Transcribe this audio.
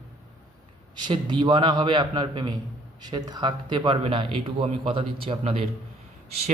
সে দিওয়ানা হবে আপনার প্রেমে, সে থাকতে পারবে না, এইটুকু আমি কথা দিচ্ছি আপনাদের। সে।